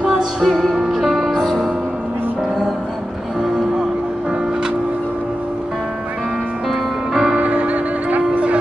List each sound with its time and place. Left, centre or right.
0.4 s music: centre
6.7 s music: centre
7.3 s music: right